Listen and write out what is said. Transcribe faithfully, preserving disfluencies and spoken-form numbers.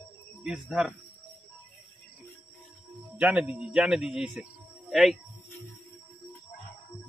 विषधर, जाने दीजिए, जाने दीजिए इसे। ऐ।